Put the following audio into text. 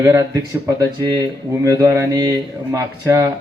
नगराध्यक्ष पदाचे उमेदवार आणि मागच्या.